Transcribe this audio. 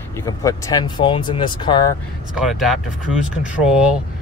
You can put 10 phones in this car. It's got adaptive cruise control.